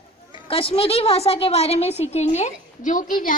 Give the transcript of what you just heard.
कश्मीरी भाषा के बारे में सीखेंगे, जो कि।